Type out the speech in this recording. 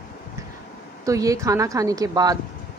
तो ये खाना खाने के बाद।